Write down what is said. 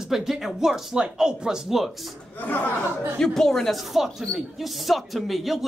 Has been getting worse like Oprah's looks. You boring as fuck to me. You suck to me. You